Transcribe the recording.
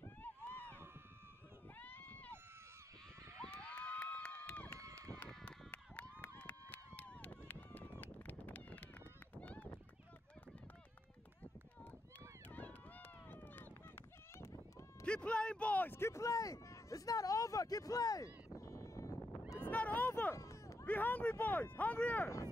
Keep playing, boys. Keep playing. It's not over. Keep playing. It's not over. Be hungry, boys. Hungrier.